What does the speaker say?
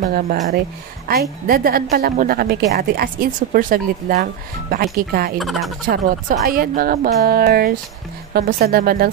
Mga mare. Ay, dadaan pala muna kami kay ate. As in, super saglit lang. Makikikain lang. Charot. So, ayan mga Mars. Kamusta naman ang